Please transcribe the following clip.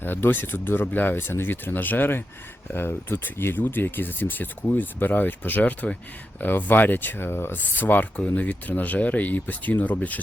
Досі тут доробляються нові тренажери. Тут є люди, які за цим слідкують, збирають пожертви, варять з сваркою нові тренажери і постійно роблять щось.